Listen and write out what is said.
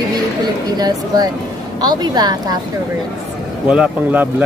Pilipinas, but I'll be back afterwards. Wala pang love life.